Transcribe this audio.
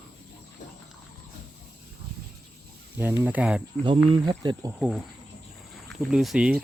บรรยากาศลมครับเด็ดโอ้โห ทูบฤาษี